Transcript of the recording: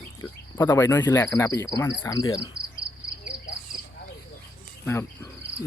พอตะไว้หน่วยที่แรกก็นับไปอีกประมาณ3 เดือน นะครับ